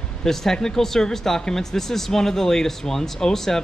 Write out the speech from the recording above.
There's technical service documents. This is one of the latest ones, 07.